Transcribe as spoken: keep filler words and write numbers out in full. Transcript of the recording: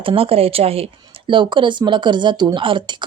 प्रार्थना करायची आहे. लवकरच मला कर्जातून आर्थिक.